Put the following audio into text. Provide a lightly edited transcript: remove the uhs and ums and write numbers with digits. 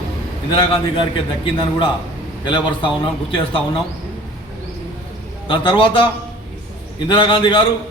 ఇందిరాగాంధీ గారికి దక్కిందని కూడా తెలియపరుస్తూ ఉన్నాం, గుర్తు చేస్తూ ఉన్నాం. దాని తర్వాత ఇందిరాగాంధీ గారు.